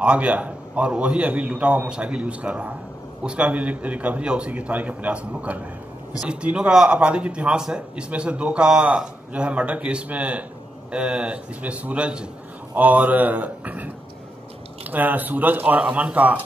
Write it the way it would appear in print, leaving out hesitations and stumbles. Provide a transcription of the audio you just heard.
आ गया है और वही अभी लूटा हुआ मोटरसाइकिल यूज कर रहा है। उसका भी रिकवरी और उसकी गिरफ्तारी का प्रयास हम लोग कर रहे हैं। इस तीनों का आपराधिक इतिहास है। इसमें से दो का जो है मर्डर केस में, इसमें सूरज और अमन का।